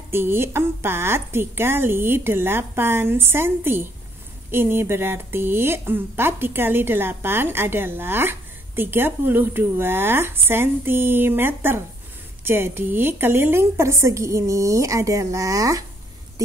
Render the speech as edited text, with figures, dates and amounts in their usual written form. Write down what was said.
Berarti 4 dikali 8 cm. Ini berarti 4 dikali 8 adalah 32 cm. Jadi keliling persegi ini adalah